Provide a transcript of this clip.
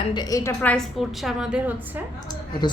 এটা প্রাইস পড়ছে আমাদের হচ্ছে এটা।